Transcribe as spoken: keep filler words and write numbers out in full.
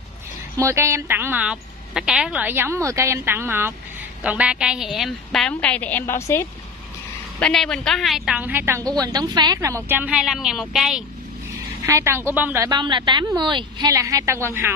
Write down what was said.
mười cây em tặng một. Tất cả các loại giống mười cây em tặng một. Còn ba cây thì em, ba bốn cây thì em bao ship. Bên đây mình có hai tầng, hai tầng của Huỳnh Tấn Phát là một trăm hai mươi lăm ngàn một cây. Hai tầng của bông đội bông là tám mươi, hay là hai tầng hoàng hậu.